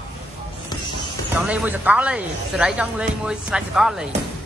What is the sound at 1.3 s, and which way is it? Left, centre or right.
Speech, centre.